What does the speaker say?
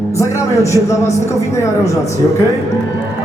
Zagramy ją dzisiaj dla was, tylko w innej aranżacji, ok?